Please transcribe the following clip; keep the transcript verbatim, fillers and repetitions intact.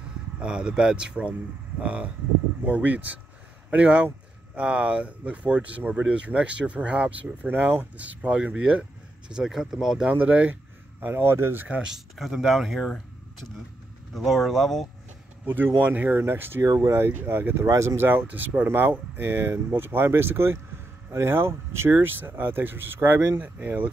uh, the beds from uh, more weeds. Anyhow, uh, look forward to some more videos for next year for hops. But for now, this is probably gonna be it since I cut them all down today. And all I did is kind of cut them down here to the, the lower level. We'll do one here next year when I uh, get the rhizomes out to spread them out and multiply them basically. Anyhow, cheers. Uh, thanks for subscribing, and I look